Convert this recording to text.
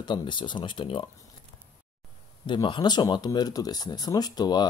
たんですよ、その人には。で、まあ話をまとめるとですね、その人は